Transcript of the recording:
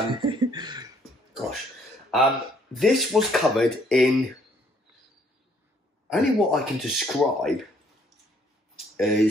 Gosh. This was covered in only what I can describe as